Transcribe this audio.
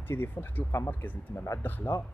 التليفون حتلقى مركز تما مع الدخلة.